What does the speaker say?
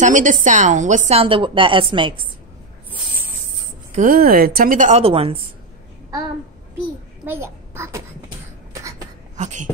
Tell me the sound. What sound that S makes? Good. Tell me the other ones. B. Okay.